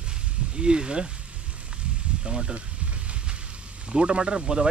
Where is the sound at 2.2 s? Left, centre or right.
Centre.